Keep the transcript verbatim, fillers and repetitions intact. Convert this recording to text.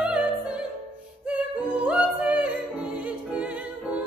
Der gute Mädchen.